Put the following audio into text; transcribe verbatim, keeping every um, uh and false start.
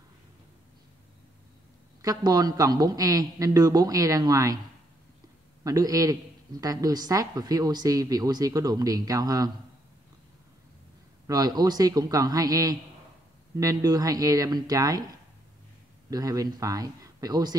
Carbon còn bốn E nên đưa bốn E ra ngoài. Mà đưa E thì chúng ta đưa sát về phía oxy vì oxy có độ điện cao hơn. Rồi oxy cũng còn hai E nên đưa hai E ra bên trái, đưa hai bên phải. Vậy oxy.